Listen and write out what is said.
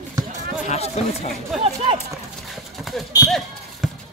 Fast पनि छ।